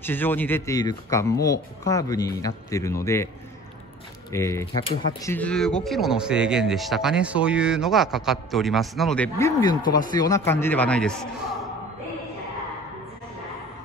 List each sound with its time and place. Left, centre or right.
0.0 s speech: centre
4.3 s speech: centre